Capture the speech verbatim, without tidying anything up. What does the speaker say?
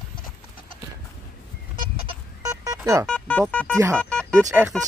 Ja, dat, ja, dit is echt het.